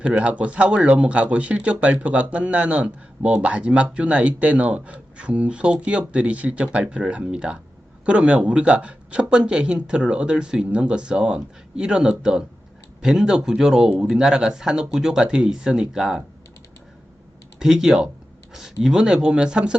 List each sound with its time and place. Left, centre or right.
0.0 s speech: centre
17.6 s speech: centre